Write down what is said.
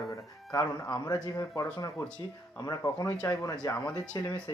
না। কারণ আমরা যেভাবে পড়াশোনা করছি, আমরা কখনোই চাইবো না যে আমাদের ছেলে মেয়ে।